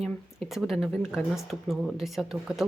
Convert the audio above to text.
І це буде новинка наступного 10-го каталогу.